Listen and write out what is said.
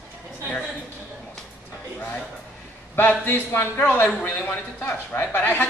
They're icky most of the time, right? But this one girl I really wanted to touch, right? But I had